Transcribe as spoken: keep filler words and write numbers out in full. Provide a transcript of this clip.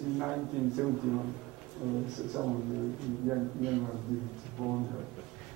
In nineteen seventy-one, uh, some of the young, young ones didn't born yet.